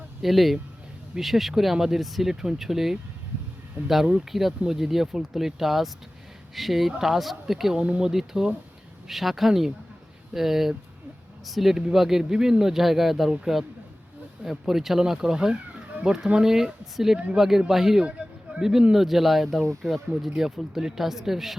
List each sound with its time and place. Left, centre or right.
0.2 s speech: centre
4.3 s speech: centre
7.8 s speech: right
8.1 s speech: centre
14.7 s speech: centre